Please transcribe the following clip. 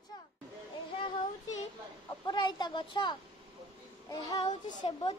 ଏହା ହେଉଛି ଅପରାଜିତା ଗଛ। ଏହା ହେଉଛି ସେବତୀ।